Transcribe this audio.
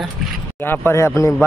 यहाँ पर है अपनी।